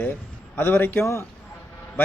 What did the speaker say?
அது வரைக்கும்.